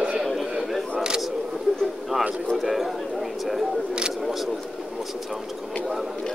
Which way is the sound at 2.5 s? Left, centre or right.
Centre.